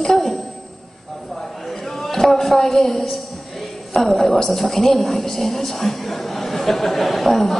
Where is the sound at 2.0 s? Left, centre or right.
Centre.